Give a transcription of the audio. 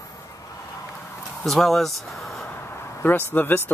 As well as the rest of the Vista.